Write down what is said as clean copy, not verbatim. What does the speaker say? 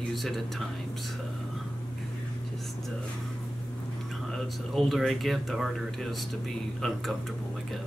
Use it at times. The older I get, the harder it is to be uncomfortable, I guess.